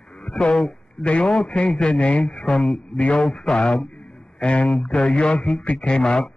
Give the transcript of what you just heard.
So they all changed their names from the old style, and yours became out.